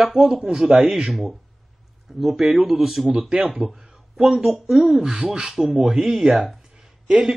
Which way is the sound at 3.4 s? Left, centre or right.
Right.